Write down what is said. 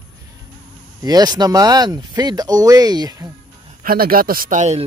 Yes naman, fade away. Hanagata style.